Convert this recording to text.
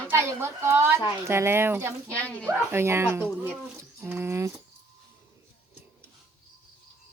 ไก่ยังเบิดก่อน ใส่ ใส่แล้ว จะมันแข็งอยู่ เออยัง ประตูเห็ด อืม